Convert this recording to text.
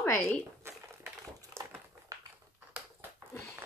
Alright.